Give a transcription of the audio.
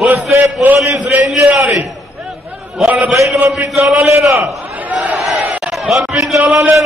వస్తే పోలీసులు ఏం చేయాలి? వాళ్ళ బయట పంపించాలా లేదా? పంపించాలా లేదా?